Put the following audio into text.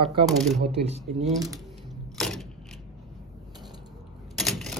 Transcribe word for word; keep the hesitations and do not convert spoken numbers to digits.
Apakah mobil Hot Wheels ini?